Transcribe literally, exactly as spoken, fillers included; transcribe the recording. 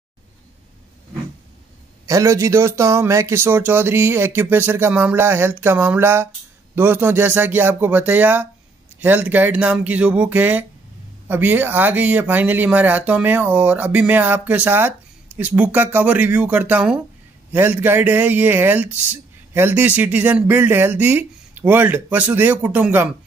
Hello जी दोस्तों, मैं Kishore Chaudhary, acupressure का मामला, हेल्थ का मामला। दोस्तों जैसा कि आपको बताया, हेल्थ गाइड नाम की जो बुक है अभी आ गई है फाइनली हमारे हाथों में, और अभी मैं आपके साथ इस बुक का कवर रिव्यू करता हूँ। हेल्थ गाइड है ये, health healthy citizen build healthy world, वसुधैव कुटुम्बकम।